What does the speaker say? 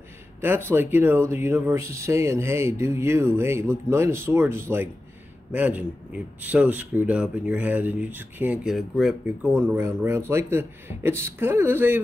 That's like, you know, the universe is saying, hey, do you, hey, look, Nine of Swords is like, imagine you're so screwed up in your head and you just can't get a grip. You're going around and around. It's like it's kind of the same.